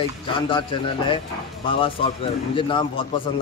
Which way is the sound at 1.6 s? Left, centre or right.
Centre.